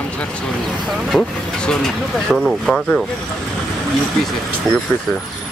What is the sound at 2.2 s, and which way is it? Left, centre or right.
Speech, centre.